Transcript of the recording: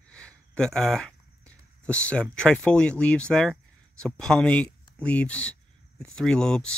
The trifoliate leaves there. So palmate leaves with three lobes.